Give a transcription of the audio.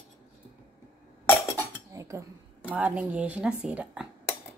ఇక మార్నింగ్ చేసిన సీర.